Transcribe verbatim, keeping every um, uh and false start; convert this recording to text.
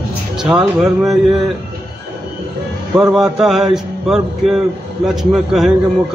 साल भर में ये पर्व आता है, इस पर्व के उपलक्ष्य में कहेंगे।